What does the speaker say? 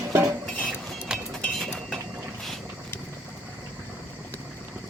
(no speech)